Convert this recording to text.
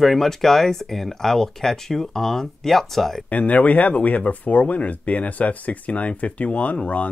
Very much, guys, and I will catch you on the outside. And there we have it. We have our four winners: BNSF 6951, Ron